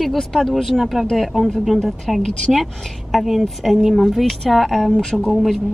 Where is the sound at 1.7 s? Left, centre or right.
Centre.